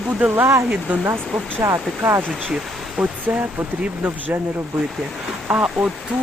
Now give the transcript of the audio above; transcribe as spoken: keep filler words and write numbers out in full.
Буде лагідно нас повчати, кажучи, оце потрібно вже не робити. А отут.